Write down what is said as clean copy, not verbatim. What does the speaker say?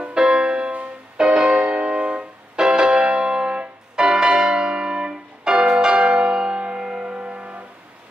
(no speech)